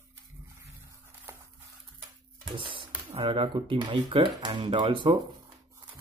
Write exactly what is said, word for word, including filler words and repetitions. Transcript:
S, அழகாக குட்டி மைக்கு and also.